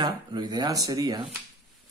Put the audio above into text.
Lo ideal sería